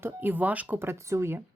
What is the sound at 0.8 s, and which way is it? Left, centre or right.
Speech, right.